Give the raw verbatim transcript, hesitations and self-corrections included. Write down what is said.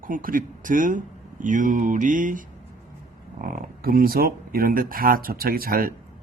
콘크리트, 유리, 어, 금속 이런 데 다 접착이 잘.